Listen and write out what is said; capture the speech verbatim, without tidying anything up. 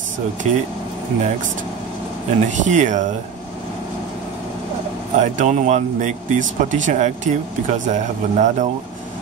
Okay, next. And here I don't want to make this partition active because I have another.